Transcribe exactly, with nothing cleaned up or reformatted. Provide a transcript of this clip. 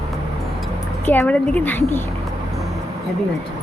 ক্যামেরার দিকে তাকিয়ে। হ্যাপি।